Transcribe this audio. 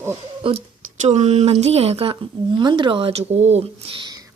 좀 만들기가 약간 못 만들어가지고.